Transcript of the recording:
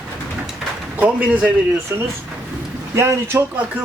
Kombinize veriyorsunuz. Yani çok akıllı.